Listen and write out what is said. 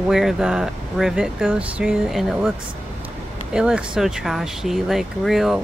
Where the rivet goes through, and it looks so trashy, like real.